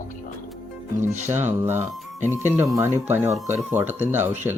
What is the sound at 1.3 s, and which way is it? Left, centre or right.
Speech, centre.